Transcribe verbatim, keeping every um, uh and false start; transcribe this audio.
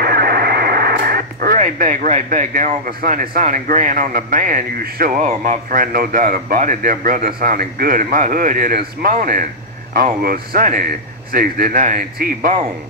Right back, right back there, Uncle Sonny sounding grand on the band. You sure are, my friend, no doubt about it. Their brother sounding good in my hood here this morning. Uncle Sonny, sixty-nine T-Bone.